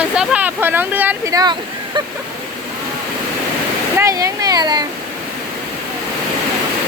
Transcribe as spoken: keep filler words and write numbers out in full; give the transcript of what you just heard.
สภาพพอน้องเดือนพี่น้อง ได้ยังแน่เลย